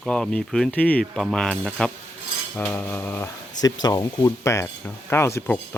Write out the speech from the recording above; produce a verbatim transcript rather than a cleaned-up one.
ก็มีพื้นที่ประมาณนะครับ เอ่อสิบสองคูณแปดเนาะเก้าสิบหก